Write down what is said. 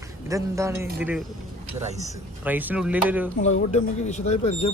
ഇതെന്താണ് ഇതില്? റൈസിനുള്ളിലൊരു മുളക് പൊടി നമുക്ക് വിശദമായി പരിചയം.